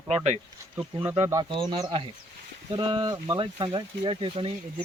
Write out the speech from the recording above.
Plot आहे तो पूर्णतः दाखवणार आहे. तर मला एक सांगा की या ठिकाणी जे